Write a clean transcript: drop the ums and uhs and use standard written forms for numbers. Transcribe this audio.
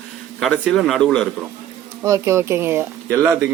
கடைசியில நடுவுல இருக்கிறோம். ஓகே ஓகேங்க ஐயா. எல்லாத்துக்குமே.